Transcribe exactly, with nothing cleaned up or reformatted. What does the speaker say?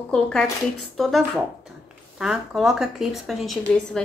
Vou colocar clips toda a volta, tá? Coloca clips pra gente ver se vai.